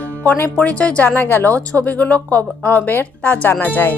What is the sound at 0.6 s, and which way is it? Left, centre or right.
Speech, centre.